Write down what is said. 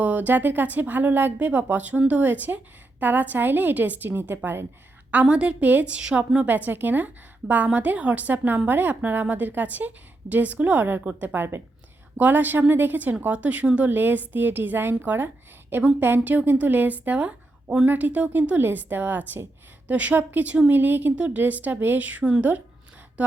যাদের কাছে ভালো লাগবে বা পছন্দ হয়েছে তারা চাইলে এই ড্রেসটি নিতে পারেন। আমাদের পেজ স্বপ্ন বেচা কেনা বা আমাদের হোয়াটসঅ্যাপ নাম্বারে আপনারা আমাদের কাছে ড্রেসগুলো অর্ডার করতে পারবেন। গলার সামনে দেখেছেন কত সুন্দর লেস দিয়ে ডিজাইন করা এবং প্যান্টেও কিন্তু লেস দেওয়া, ওড়নাটিতেও কিন্তু লেস দেওয়া আছে। তো সব কিছু মিলিয়ে কিন্তু ড্রেসটা বেশ সুন্দর। তো।